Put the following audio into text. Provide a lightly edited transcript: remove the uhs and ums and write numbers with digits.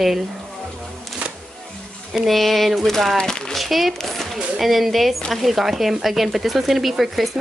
And then we got chips. And then this, Angel got him again, but this one's going to be for Christmas.